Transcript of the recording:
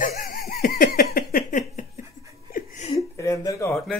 तेरे अंदर का हॉटनेस।